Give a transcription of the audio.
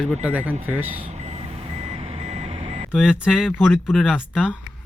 ড্যাশবোর্ডটা দেখেন ফ্রেশ। তো হচ্ছে ফরিদপুরের রাস্তা।